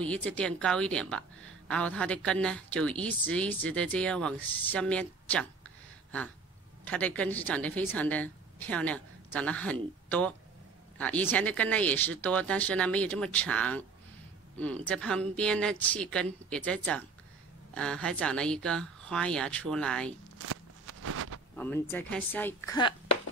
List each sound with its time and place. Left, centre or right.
0.0 s a woman's voice: centre
6.8 s a woman's voice: centre
20.3 s walk: right
21.5 s a woman's voice: centre